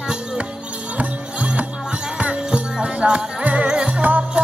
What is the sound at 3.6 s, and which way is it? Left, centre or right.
Jingle bell, centre.